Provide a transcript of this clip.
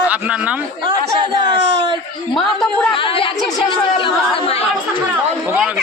আপনার নাম? মা তো পুরো গেছে, শেষ হয়ে। ওখানে।